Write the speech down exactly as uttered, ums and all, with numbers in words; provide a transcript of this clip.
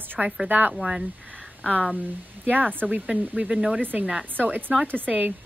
Try for that one. Um, yeah, so we've been, we've been noticing that. So it's not to say